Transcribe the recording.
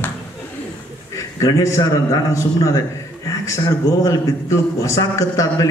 Ganesh sir ಅಂತ ನಾನು ಸುಮ್ಮನೆ ಅದೇ, ಯಾಕೆ ಸರ್ ಗೋವಾಲ್ಲಿ ಬಿದ್ದು ಹೊಸ ಕತ್ತಾದ್ಮೇಲೆ.